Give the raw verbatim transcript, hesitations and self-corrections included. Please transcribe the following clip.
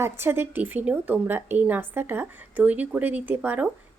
বাচ্চাদের টিফিনেও তোমরা এই নাস্তাটা তৈরি করে দিতে পারো।